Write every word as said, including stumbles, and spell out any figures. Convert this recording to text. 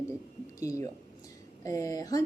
geliyor. E, hangi